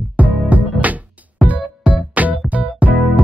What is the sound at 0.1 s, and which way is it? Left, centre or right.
Music, right.